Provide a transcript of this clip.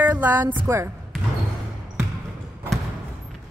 Land square.